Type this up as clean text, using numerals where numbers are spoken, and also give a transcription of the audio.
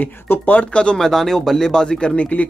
तो पर्थ का जो मैदान है वो बल्लेबाजी करने के लिए